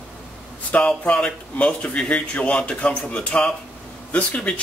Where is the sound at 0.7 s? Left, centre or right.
Left.